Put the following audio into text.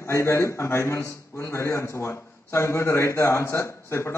I value and I minus 1 value and so on. So I am going to write the answer. So I put